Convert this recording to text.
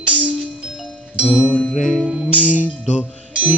Do, re, mi, do, mi.